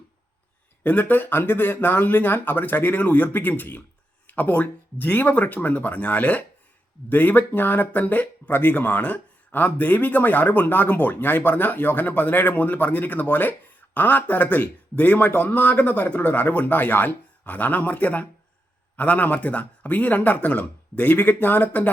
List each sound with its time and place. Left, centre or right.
0.9 s speech: left